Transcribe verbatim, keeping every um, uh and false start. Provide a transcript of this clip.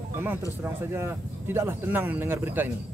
Memang terus terang saja tidaklah tenang mendengar berita ini.